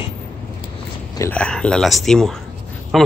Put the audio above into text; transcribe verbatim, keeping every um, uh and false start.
Que la, la lastimo. Vamos.